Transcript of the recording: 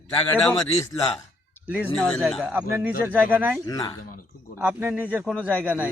জায়গাটা আমার রিসলা, লিজ নেওয়ার জায়গা। আপনার নিজের জায়গা নাই? না, আপনার নিজের কোনো জায়গা নাই।